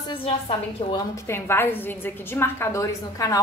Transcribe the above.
Vocês já sabem que eu amo, que tem vários vídeos aqui de marcadores no canal.